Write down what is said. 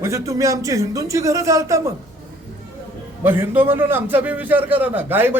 म्हणजे तुम्ही आमची हिंदूंची घरं जाळता. मग हिंदू म्हणून आमचा बी विचार करा ना. गाय.